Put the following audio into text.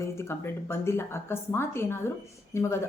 ರೀತಿ ಕಂಪ್ಲೇಂಟ್ ಬಂದಿಲ್ಲ. ಅಕಸ್ಮಾತ್ ಏನಾದರೂ ನಿಮಗದು.